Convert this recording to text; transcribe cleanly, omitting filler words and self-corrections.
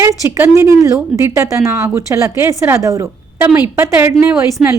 ಚಿಕ್ಕಂದಿನಿಂದಲೂ ದಿಟ್ಟತನ ಹಾಗೂ ಛಲಕ್ಕೆ ಹೆಸರಾದವರು. ತಮ್ಮ 22ನೇ ವಯಸ್ಸಿನಲ್ಲಿ.